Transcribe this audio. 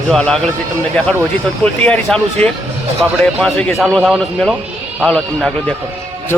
જો હાલ આગળ તમને દેખાડું, હજી તો ફૂલ તૈયારી ચાલુ છે. તો આપણે 5 વાગે ચાલુ થવાનો છે મેળો. હાલો, તમને આગળ દેખાડું. જો.